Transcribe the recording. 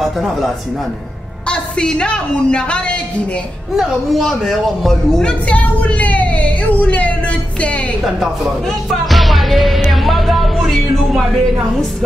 A tan na fala a sina nɛ. A sina mun na xare ginɛ. N naxa mu wa mɛ wa ma yo. Lute wule, i wule lute. N tan ta fala. N fa xa ma be, magaburi luma be na, n siga.